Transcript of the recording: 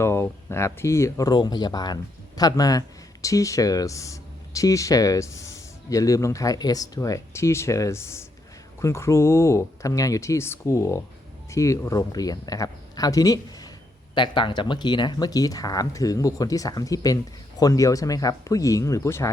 นะครับที่โรงพยาบาล ถัดมา teachers teachers อย่าลืมลงท้าย s ด้วย teachers คุณครูทำงานอยู่ที่ school ที่โรงเรียนนะครับเอาทีนี้แตกต่างจากเมื่อกี้นะ เมื่อกี้ถามถึงบุคคลที่ 3 ที่เป็นคนเดียวใช่ไหมครับ ผู้หญิงหรือผู้ชาย